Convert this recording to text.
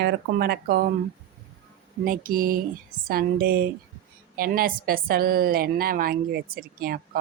அனைவருக்கும் வணக்கம். இன்னைக்கு சண்டே. என்ன ஸ்பெஷல், என்ன வாங்கி வச்சுருக்கேன் அக்கா?